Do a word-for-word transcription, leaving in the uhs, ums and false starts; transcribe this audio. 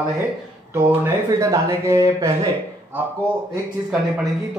वाले हैं। तो नए फिल्टर डालने के पहले आपको एक चीज़ करनी पड़ेगी। तो।